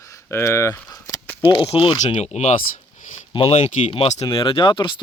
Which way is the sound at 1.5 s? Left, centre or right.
Left.